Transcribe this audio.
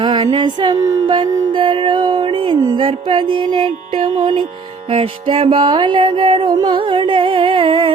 ஞான சம்பந்தரோடு இந்தர் 18 முனி அஷ்டபாலகருமாட.